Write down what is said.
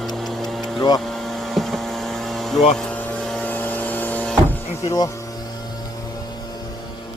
이리 와. 이리 와. 앵수 이리 와.